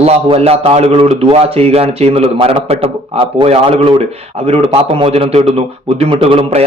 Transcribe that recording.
അള്ളാഹു അല്ലാത്ത ആളുകളോട് ദുആ ചെയ്യുകയാണ് ചെയ്യുന്നുള്ളത്. മരണപ്പെട്ട പോയ ആളുകളോട്, അവരോട് പാപമോചനം തേടുന്നു, ബുദ്ധിമുട്ടുകളും.